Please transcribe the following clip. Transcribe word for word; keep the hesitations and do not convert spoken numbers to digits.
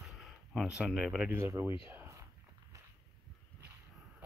on a Sunday, but I do this every week.